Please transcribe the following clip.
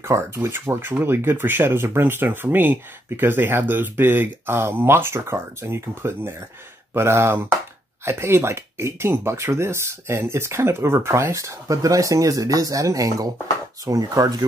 Cards, which works really good for Shadows of Brimstone for me because they have those big monster cards and you can put in there. But I paid like 18 bucks for this, and it's kind of overpriced. But the nice thing is it is at an angle, so when your cards go